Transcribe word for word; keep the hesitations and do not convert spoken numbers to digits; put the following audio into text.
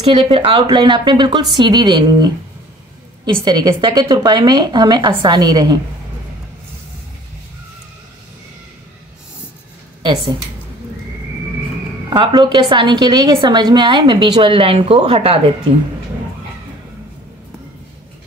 इसके लिए फिर आउटलाइन आपने बिल्कुल सीधी देनी है इस तरीके से, ताकि तुरपाई में हमें आसानी रहे। ऐसे आप लोग की आसानी के लिए ये समझ में आए, मैं बीच वाली लाइन को हटा देती हूँ।